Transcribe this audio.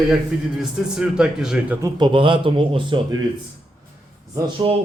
Як під інвестицію, так і жити. А тут по-багатому ось, дивіться. Зайшов.